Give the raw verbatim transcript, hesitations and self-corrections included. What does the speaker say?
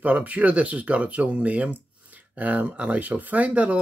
But I'm sure this has got its own name, um, and I shall find that all.